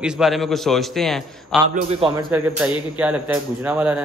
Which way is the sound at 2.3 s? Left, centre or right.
Centre.